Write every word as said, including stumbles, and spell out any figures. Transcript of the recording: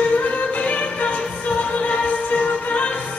To be consoled as to console.